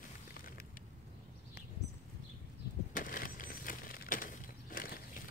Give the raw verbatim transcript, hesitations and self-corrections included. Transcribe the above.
(no speech)